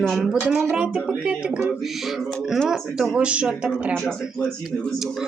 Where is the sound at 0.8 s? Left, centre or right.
Centre.